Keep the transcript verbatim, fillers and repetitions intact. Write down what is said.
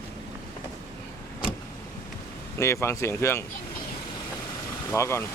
นี่ฟังเสียงเครื่อง รอก่อน